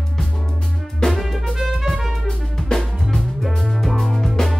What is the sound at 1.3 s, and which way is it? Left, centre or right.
Music, centre.